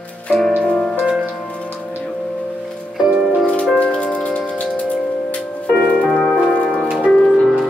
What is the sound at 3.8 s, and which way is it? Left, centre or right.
Music, left.